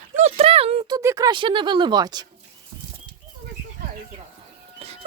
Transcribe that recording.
Ну, треба, ну туди краще не виливати.